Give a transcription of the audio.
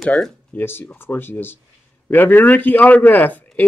Retired? Yes, of course he is. We have your rookie autograph,